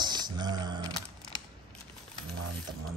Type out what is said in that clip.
Nah, mantap.